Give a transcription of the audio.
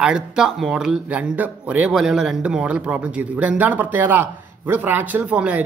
അടുത്ത മോഡൽ രണ്ട് ഒരേപോലെയുള്ള രണ്ട് മോഡൽ പ്രോബ്ലം ചെയ്തു. ഇവിടെ എന്താണ് പ്രത്യേകത? ഇവിടെ ഫ്രാക്ഷണൽ ഫോമിലായിരുന്നു.